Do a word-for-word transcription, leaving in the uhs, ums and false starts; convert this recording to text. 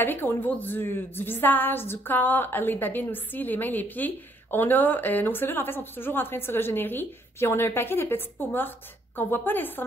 Savez qu'au niveau du, du visage, du corps, les babines aussi, les mains, les pieds, on a, euh, nos cellules en fait sont toujours en train de se régénérer, puis on a un paquet de petites peaux mortes qu'on voit pas nécessairement.